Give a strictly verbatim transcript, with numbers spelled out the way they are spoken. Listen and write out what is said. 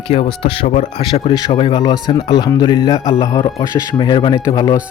কি অবস্থা সবার? আশা করি সবাই ভালো আছেন। আলহামদুলিল্লাহ, আল্লাহর অশেষ মেহেরবানিতে ভালো আছি।